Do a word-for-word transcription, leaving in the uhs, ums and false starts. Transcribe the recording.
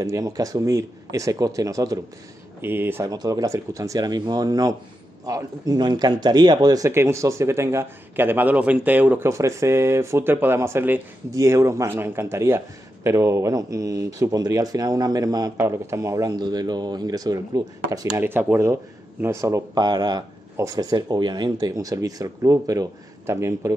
Tendríamos que asumir ese coste nosotros. Y sabemos todos que las circunstancias ahora mismo no... Nos encantaría poder ser que un socio que tenga, que además de los veinte euros que ofrece Fuster, podamos hacerle diez euros más, nos encantaría. Pero bueno, mmm, supondría al final una merma para lo que estamos hablando de los ingresos del club, que al final este acuerdo no es solo para ofrecer, obviamente, un servicio al club, pero también por,